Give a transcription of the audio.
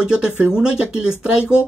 Coyote F1 y aquí les traigo